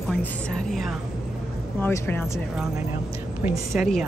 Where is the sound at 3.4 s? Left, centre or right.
Centre.